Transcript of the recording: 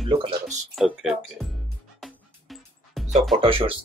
Blue colour వస్తుంది. Okay okay. So photoshoots.